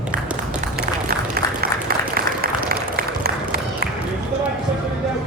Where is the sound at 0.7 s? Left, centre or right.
Right.